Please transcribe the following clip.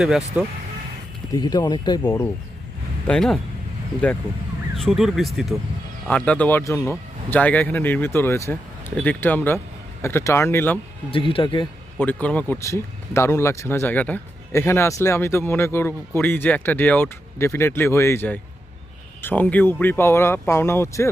ব্যস্ত। দিঘিটা অনেকটাই বড়, তাই না? দেখো সুদূর বিস্তৃত। আড্ডা দেওয়ার জন্য জায়গা এখানে নির্মিত রয়েছে। এদিকটা আমরা একটা টার্ন নিলাম, দিঘিটাকে পরিক্রমা করছি। দারুণ লাগছে না জায়গাটা? এখানে আসলে আমি তো মনে করি যে একটা day out definitely হয়েই যায়। সঙ্গে উপরি পাওনা হচ্ছে।